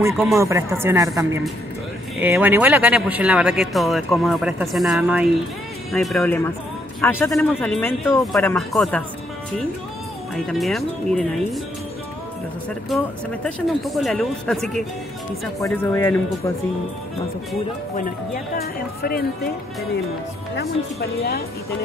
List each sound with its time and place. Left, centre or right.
0.4 s speech: centre
10.3 s speech: centre
12.9 s speech: centre
17.9 s speech: left
20.5 s speech: left